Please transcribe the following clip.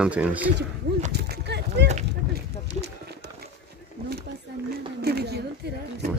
Mountains. No pasa nada. Que me quiero enterar.